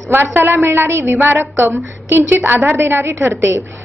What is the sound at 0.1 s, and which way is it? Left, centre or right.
A woman's voice, right.